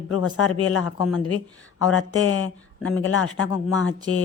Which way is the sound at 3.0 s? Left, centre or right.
Left.